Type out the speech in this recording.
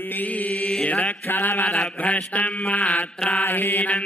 यदक्षरपदभ्रष्टं मात्राहीनं।